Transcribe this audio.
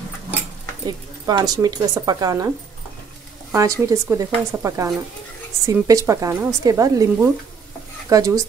एक 5 मिनट को ऐसा पकाना, 5 मिनट इसको देखो ऐसा पकाना, सिम पे पकाना। उसके बाद नींबू का जूस।